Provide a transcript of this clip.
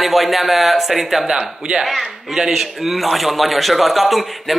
Vagy nem, szerintem nem, ugye? Nem, ugyanis nagyon-nagyon sokat kaptunk, de